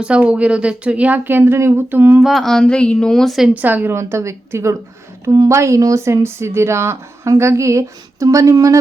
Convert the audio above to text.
ಹೋಗಿರೋದು ಹೆಚ್ಚು. ಯಾಕೆ ಅಂದರೆ ನೀವು ತುಂಬ ಅಂದರೆ ಇನೋಸೆನ್ಸ್ ಆಗಿರುವಂಥ ವ್ಯಕ್ತಿಗಳು, ತುಂಬ ಇನೋಸೆನ್ಸ್ ಇದ್ದೀರಾ. ಹಾಗಾಗಿ ತುಂಬ ನಿಮ್ಮನ್ನು.